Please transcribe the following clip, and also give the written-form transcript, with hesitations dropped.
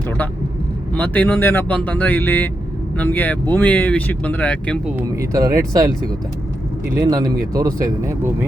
ತೋಟ. ಮತ್ತು ಇನ್ನೊಂದೇನಪ್ಪ ಅಂತಂದರೆ, ಇಲ್ಲಿ ನಮಗೆ ಭೂಮಿ ವಿಷಯಕ್ಕೆ ಬಂದರೆ ಕೆಂಪು ಭೂಮಿ, ಈ ಥರ ರೆಡ್ ಸಾಯಿಲ್ ಸಿಗುತ್ತೆ. ಇಲ್ಲಿ ನಾನು ನಿಮಗೆ ತೋರಿಸ್ತಾ ಇದ್ದೀನಿ ಭೂಮಿ.